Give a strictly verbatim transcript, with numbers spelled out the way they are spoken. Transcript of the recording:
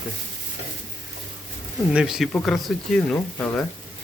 Не всі по красоті, ну, але.